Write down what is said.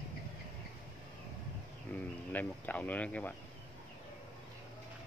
Đây một chậu nữa đó các bạn.